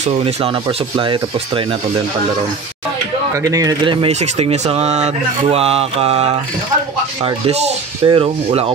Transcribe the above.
So, nis lang na power supply, tapos try naton dayon pandaron. Kag ining unit diri may 16 ni sa duha ka hard disk, pero wala ko.